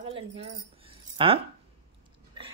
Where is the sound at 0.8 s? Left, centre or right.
Centre.